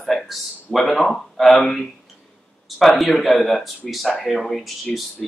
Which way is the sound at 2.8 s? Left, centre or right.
Centre.